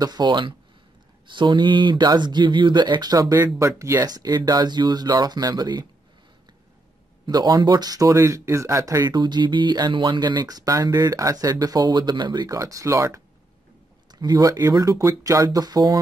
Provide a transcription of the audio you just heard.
The phone. Sony does give you the extra bit, but yes, it does use a lot of memory. The onboard storage is at 32 GB and one can expand it, as said before, with the memory card slot. We were able to quick charge the phone.